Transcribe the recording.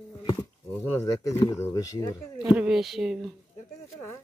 ওজন আছে 1 কেজি তো বেশি। আরো বেশি হইব।